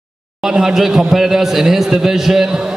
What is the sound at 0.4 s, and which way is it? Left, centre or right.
Speech, centre.